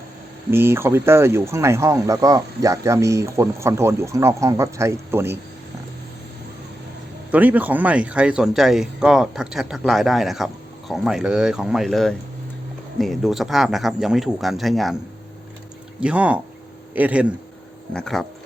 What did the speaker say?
มีคอมพิวเตอร์อยู่ข้างในห้อง แล้วก็อยากจะมีคน control อยู่ข้างนอกห้องก็ใช้ตัวนี้ ตัวนี้เป็นของใหม่ใครสนใจก็ทักแชททักไลน์ได้นะครับ ของใหม่เลยของใหม่เลย นี่ดูสภาพนะครับ ยังไม่ถูกการใช้งาน ยี่ห้อ A10 นะครับ